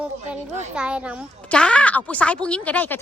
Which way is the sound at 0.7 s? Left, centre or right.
Centre.